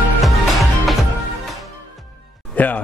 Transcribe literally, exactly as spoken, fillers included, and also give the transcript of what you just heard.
Ja,